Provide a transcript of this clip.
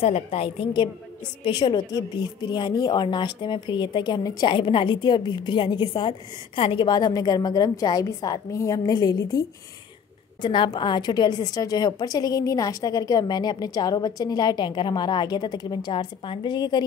लगता है I think कि स्पेशल होती है बीफ बिरयानी। और नाश्ते में फिर ये था कि हमने चाय बना ली थी और बीफ बिरयानी के साथ खाने के बाद हमने गर्मा गर्म चाय भी साथ में ही हमने ले ली थी। जनाब छोटी वाली सिस्टर जो है ऊपर चली गई थी नाश्ता करके और मैंने अपने चारों बच्चे नहलाए। टैंकर हमारा आ गया था तकरीबन 4 से 5 बजे के करीब।